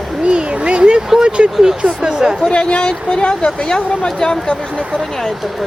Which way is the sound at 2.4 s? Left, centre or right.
Left.